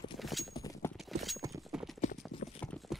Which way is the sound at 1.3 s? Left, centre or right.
Centre.